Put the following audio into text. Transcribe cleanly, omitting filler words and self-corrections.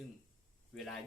เวลา